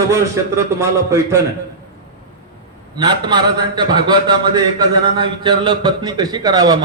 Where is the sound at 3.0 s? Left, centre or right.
Centre.